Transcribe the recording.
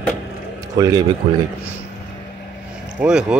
खुल गई भाई, खुल गई। ओए हो।